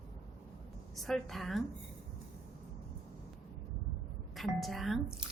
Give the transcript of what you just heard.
설탕, 간장.